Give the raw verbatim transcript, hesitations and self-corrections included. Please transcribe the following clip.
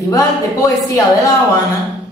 Festival de Poesía de La Habana.